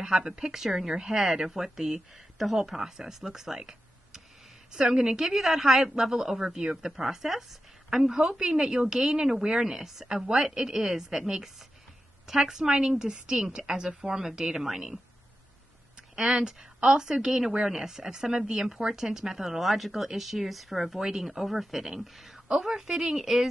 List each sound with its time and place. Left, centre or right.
0.0 s a woman's voice: centre
5.3 s speech: centre
16.2 s speech: centre